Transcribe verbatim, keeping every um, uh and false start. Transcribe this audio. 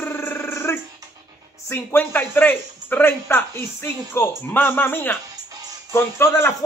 cincuenta y tres treinta y cinco. Mamma mía. Con toda la fuerza.